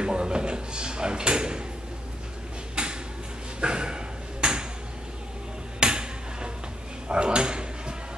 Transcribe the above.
More minutes. I'm kidding. I like it.